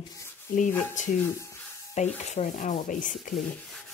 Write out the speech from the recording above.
Leave it to bake for an hour basically.